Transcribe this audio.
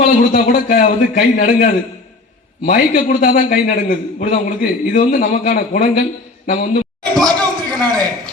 கொடுத்தா கூட வந்து கை நடுங்காது. மைக்கை கொடுத்தா தான் கை நடுங்குது. புரியுதா உங்களுக்கு? இது வந்து நமக்கான குணங்கள். நம்ம வந்து பார்க்க வந்திருக்கேன் நானு.